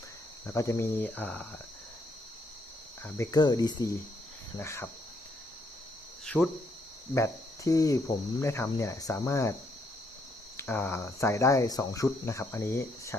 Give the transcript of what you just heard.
แล้วก็จะมี เบเกอร์ DC นะครับ ชุดแบตที่ผมได้ทำเนี่ยสามารถ ใส่ได้ 2 ชุดนะครับ อันนี้ใช้